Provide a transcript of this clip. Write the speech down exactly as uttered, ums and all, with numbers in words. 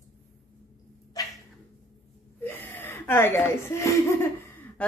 All right, guys.